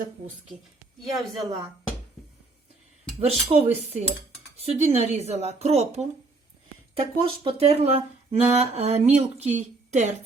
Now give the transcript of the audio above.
Закуски. Я взяла вершковий сир, сюди нарізала кропу, також потерла на мілкій терці.